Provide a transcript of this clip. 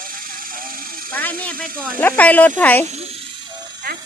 ไปแม่ไปก่อน แล้วไปรถไผ